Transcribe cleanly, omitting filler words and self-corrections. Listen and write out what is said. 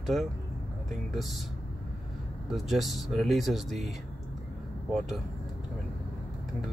I think this just releases the water. I mean, I think.